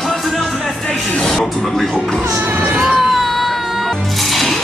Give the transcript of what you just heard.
Personnel to their stations. Ultimately hopeless.